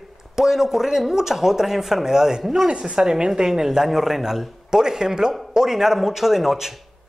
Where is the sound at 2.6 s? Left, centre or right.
Right.